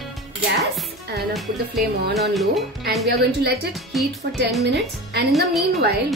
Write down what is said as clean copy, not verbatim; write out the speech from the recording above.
Gas, and I've put the flame on low, and we are going to let it heat for 10 minutes. And in the meanwhile,